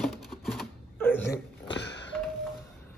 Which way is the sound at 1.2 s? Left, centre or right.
Left.